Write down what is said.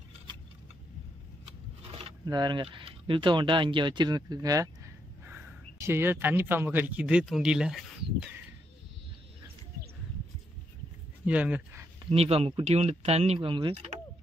இந்த பாருங்க, இழுத்த கொண்டா இங்கே வச்சிருக்குங்க. ஐயோ, தண்ணி பாம்பு கடிக்குது தூண்டில. இங்க பாருங்க, தண்ணி பாம்பு, குட்டியூண்டு தண்ணி பாம்பு.